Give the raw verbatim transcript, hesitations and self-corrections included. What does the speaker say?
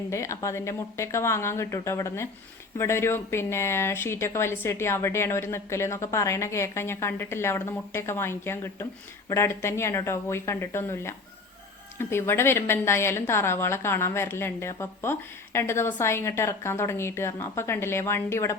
ഉണ്ട്. അപ്പോൾ അതിന്റെ മുട്ടയൊക്കെ വാങ്ങാൻ കിട്ടും കേട്ടോ ഇവിടെ നിന്ന്. ഇവിടെ ഒരു പിന്നെ ഷീറ്റൊക്കെ വലിച്ചു കെട്ടി അവിടെയാണ് ഒരു നിൽക്കൽ എന്നൊക്കെ പറയണ കേൾക്കാൻ ഞാൻ കണ്ടിട്ടില്ല. അവിടെ നിന്ന് മുട്ടയൊക്കെ വാങ്ങിക്കാൻ കിട്ടും. ഇവിടെ അടുത്ത് തന്നെയാണ് കേട്ടോ, പോയി കണ്ടിട്ടൊന്നുമില്ല. അപ്പോൾ ഇവിടെ വരുമ്പോൾ എന്തായാലും താറാവുകളെ കാണാൻ വരലുണ്ട്. അപ്പോൾ ഇപ്പോൾ രണ്ട് ദിവസമായി ഇങ്ങോട്ട് ഇറക്കാൻ തുടങ്ങിയിട്ട് കാരണം. അപ്പോൾ കണ്ടില്ലേ വണ്ടി ഇവിടെ.